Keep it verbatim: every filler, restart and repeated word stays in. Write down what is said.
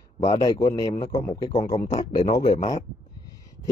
Và ở đây của anh em nó có một cái con công tắc để nói về mát.